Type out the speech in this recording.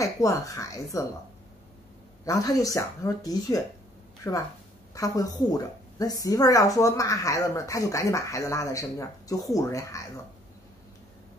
惯孩子了。然后他就想，他说的确是吧？他会护着。那媳妇儿要说骂孩子们，他就赶紧把孩子拉在身边，就护着这孩子。